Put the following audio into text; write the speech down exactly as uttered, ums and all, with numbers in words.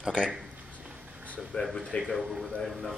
Okay. So that would take over with item number.